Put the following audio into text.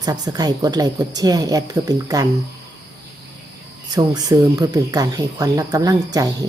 ซับสไครบ์ กดไลค์ กดแชร์ให้แอด เพื่อเป็นการส่งเสริม เพื่อเป็นการให้ขวัญและกำลังใจให้